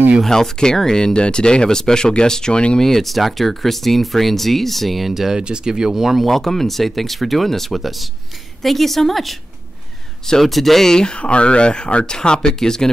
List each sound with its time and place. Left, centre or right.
0.3 s speech: centre
2.8 s speech: centre
5.4 s speech: right; by 6.3 s centre
6.3 s speech: centre
10.2 s speech: centre
11.1 s speech: left; by 12.9 s centre